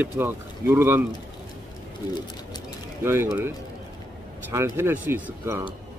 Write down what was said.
이집트와 요르단 그 여행을 잘 해낼 수 있을까?